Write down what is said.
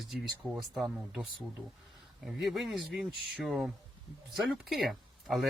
Дії військового стану до суду. Виніс він, що залюбки, але.